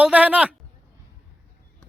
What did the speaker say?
Ball de na.